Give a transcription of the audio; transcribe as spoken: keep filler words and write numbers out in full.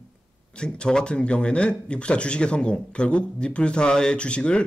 저 같은 경우에는 리플사 주식의 성공, 결국 리플사의 주식을